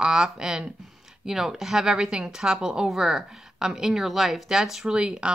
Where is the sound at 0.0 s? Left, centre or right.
Centre.